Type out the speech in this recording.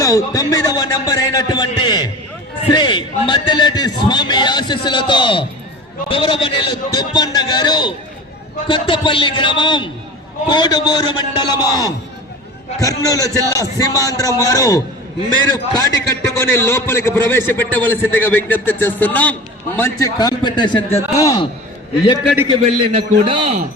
9వ number అయినటువంటి శ్రీ మద్దిలేటి స్వామి ఆశీస్సులతో గౌరవనీయులు దుప్పన్న గారు, కొత్తపల్లి గ్రామం, కోడుమూరు మండలము, కర్నూలు జిల్లా సీమాంధ్రం వారు మీరు కాడి కట్టుకొని లోపలికి ప్రవేశపెట్టవలసిందిగా విజ్ఞప్తి చేస్తున్నాం. మంచి కాంపిటీషన్ చేద్దాం. ఎక్కడికి వెళ్ళినా కూడా.